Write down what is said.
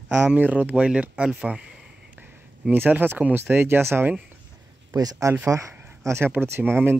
A mi Rottweiler Alfa. Mis alfas, como ustedes ya saben, pues Alfa hace aproximadamente